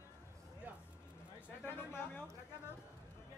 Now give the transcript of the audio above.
Center look ma'am.